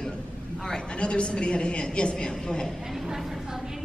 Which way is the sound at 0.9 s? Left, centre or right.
Left.